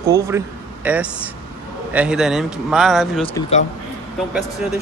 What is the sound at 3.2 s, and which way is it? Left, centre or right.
Speech, centre.